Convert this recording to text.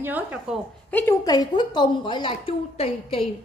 Nhớ cho cô, cái chu kỳ cuối cùng gọi là chu kỳ.